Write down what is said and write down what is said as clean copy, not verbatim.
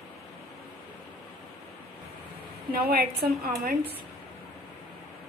Now add some almonds.